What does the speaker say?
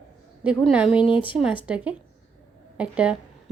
দেখুন, নামিয়ে নিয়েছি মাছটাকে একটা।